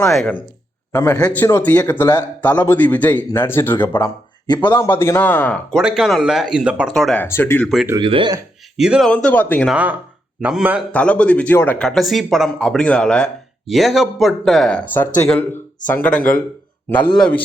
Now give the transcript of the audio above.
நாயகன் நம்ம ஹெச் வினோத் இயக்கத்தில் தளபதி விஜய் நடிச்சிட்டு இருக்க படம். இப்போ தான் பார்த்தீங்கன்னா கொடைக்கானலில் இந்த படத்தோட ஷெட்யூல் போயிட்டு இருக்குது. இதில் வந்து பார்த்தீங்கன்னா நம்ம தளபதி விஜயோட கடைசி படம் அப்படிங்கிறதால ஏகப்பட்ட சர்ச்சைகள், சங்கடங்கள், நல்ல விஷயம்.